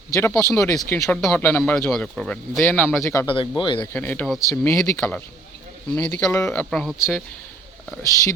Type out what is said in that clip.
যেটা পছন্দ ওটা স্ক্রিনশট দিয়ে হটলাইন নাম্বারে যোগাযোগ করবেন। দেন আমরা যে কালারটা দেখবো, এই দেখেন, এটা হচ্ছে মেহেদি কালার। মেহেদি কালার আপনার হচ্ছে।